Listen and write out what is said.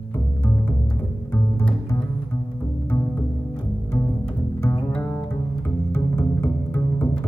(no speech)